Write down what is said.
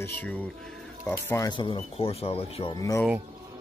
Issued. If I find something, of course, I'll let y'all know.